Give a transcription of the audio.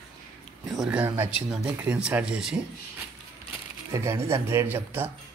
ఎవరికైనా నచ్చిందంటే screen shot చేసి పెట్టండి, దాని రేట్ చెప్తా.